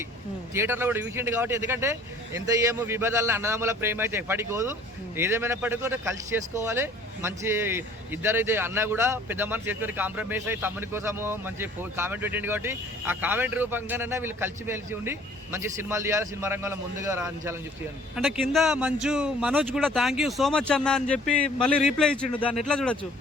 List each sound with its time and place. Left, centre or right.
0.5 s speech: centre